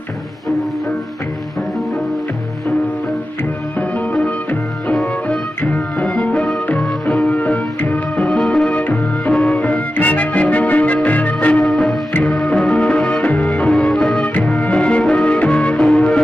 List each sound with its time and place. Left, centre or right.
4.1 s music: centre
11.7 s music: centre